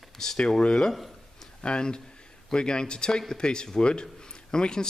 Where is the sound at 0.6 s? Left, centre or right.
Left.